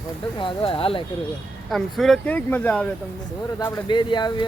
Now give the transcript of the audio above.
પણ ટૂંકમાં તો હાલે કર્યું છે. આમ સુરત કેવી મજા આવે તમને? સુરત આપણે 2 દી આવીએ.